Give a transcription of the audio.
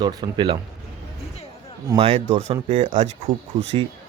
দর্শন পেলাম। মায়ের দর্শন পেয়ে আজ খুব খুশি।